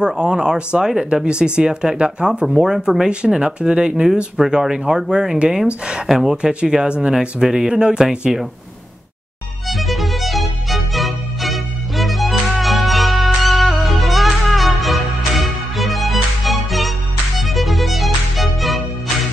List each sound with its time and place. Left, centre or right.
0.0 s speech: right
0.8 s speech: centre
1.2 s speech: right
3.3 s speech: right
6.3 s speech: right
9.7 s music: centre